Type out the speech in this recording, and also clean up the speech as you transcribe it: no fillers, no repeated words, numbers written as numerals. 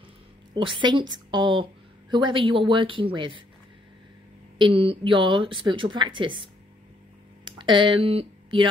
or saint or whoever you are working with in your spiritual practice.